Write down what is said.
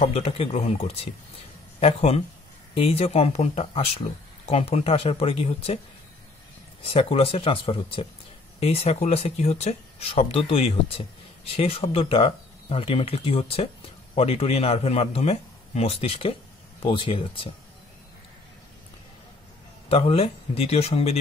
শব্দটাকে গ্রহণ করছি। এখন এই যে কম্পনটা আসলো, কম্পনটা আসার পরে কি হচ্ছে? স্যাকুলাসে ট্রান্সফার হচ্ছে। এই স্যাকুলাসে কি হচ্ছে? শব্দ তৈরি হচ্ছে। সেই শব্দটা আলটিমেটলি কি হচ্ছে? অডিটরি নার্ভের মাধ্যমে মস্তিষ্কে পৌঁছিয়ে যাচ্ছে। তাহলে দ্বিতীয় সংবেদী।